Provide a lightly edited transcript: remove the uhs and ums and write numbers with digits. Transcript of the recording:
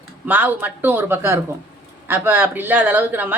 மாவு மட்டும் ஒரு பக்கம் இருக்கும். அப்போ அப்படி இல்லாத அளவுக்கு நம்ம.